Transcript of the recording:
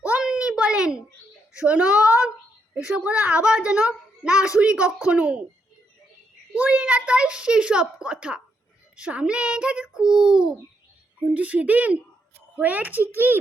অমনি বলেন, শোনো, এসব কথা আবার যেন না শুনি কখনো। বলি না তাই সেসব কথা, সামলে থাকে খুব। কিন্তু সেদিন হয়েছে কি?